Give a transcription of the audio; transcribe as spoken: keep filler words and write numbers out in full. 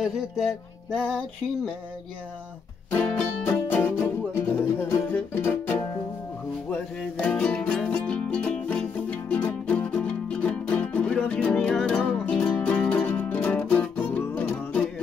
It that, that she met, yeah? Who was it? Who, who was it that she met? Rudolph Giuliano.